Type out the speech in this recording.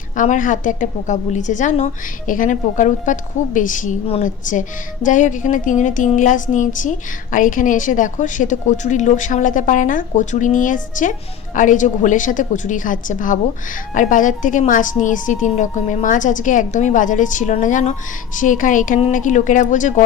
আমার হাতে একটা পোকা বুলিছে জানো, এখানে পোকার উৎপাত খুব বেশি মনে হচ্ছে। যাই হোক, এখানে তিনজনে 3 গ্লাস নিয়েছি। আর এখানে এসে দেখো, সে তো কচুরির লোভ সামলাতে পারে না, কচুরি নিয়ে এসছে। আর এই যে ঘোলের সাথে কচুরি খাচ্ছে, ভাবো। আর বাজার থেকে মাছ নিয়ে এসেছি 3 রকমের মাছ। আজকে একদমই বাজারে ছিল না জানো, সে এখানে নাকি লোকেরা বলছে।